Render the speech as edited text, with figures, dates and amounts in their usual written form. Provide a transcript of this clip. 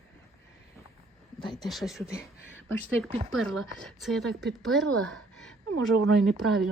Дайте ще сюди. Бачите, як підперла. Це я так підперла. Ну, може, воно і неправильно.